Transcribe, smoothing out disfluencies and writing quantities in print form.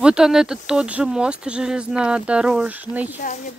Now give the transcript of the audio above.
Вот он, этот тот же мост железнодорожный.